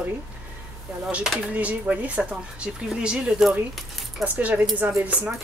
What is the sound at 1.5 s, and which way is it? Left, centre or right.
A woman's voice, centre.